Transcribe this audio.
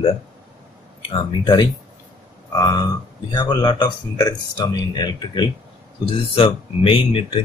The metering. We have a lot of metering system in electrical. So this is the main metering.